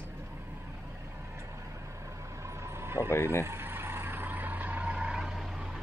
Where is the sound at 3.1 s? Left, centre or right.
Left.